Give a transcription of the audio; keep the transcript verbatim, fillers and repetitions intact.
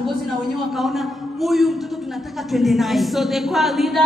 Viongozi na wenyewe wakaona huyu mtoto tunataka twende naye. So the choir leader.